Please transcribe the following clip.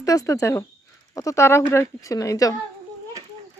আস্তে আস্তে যাও, অত তাড়াহুড়ার কিছু নাই, যাও।